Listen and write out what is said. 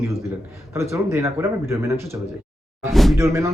News দিলেন। তাহলে চলুন দেরি না করে আমরা ভিডিওর মেন অংশে চলে যাই। ভিডিওর মেন।